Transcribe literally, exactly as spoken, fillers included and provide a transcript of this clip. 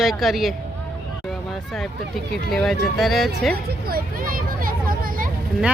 કરીએ. અમારા સાહેબ તો ટિકિટ લેવા જતા રહ્યા છે. ના.